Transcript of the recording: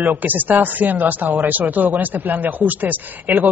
Lo que se está haciendo hasta ahora y sobre todo con este plan de ajustes, el